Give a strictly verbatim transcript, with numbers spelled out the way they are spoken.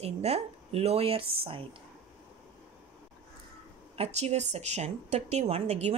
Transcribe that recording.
In the lower side. Achiever section thirty-one, the given.